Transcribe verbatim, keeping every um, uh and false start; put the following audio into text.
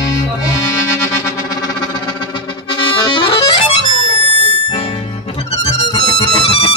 (no speech)